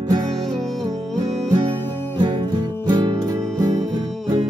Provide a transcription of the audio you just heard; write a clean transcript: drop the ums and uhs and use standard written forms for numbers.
(no speech)